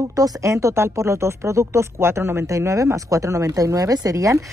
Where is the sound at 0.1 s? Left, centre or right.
Right.